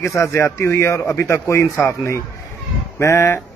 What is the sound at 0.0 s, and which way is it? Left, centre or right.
A man's voice, left.